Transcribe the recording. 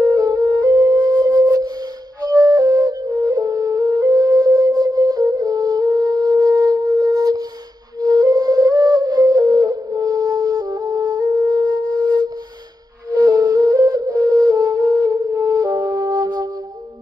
(no speech)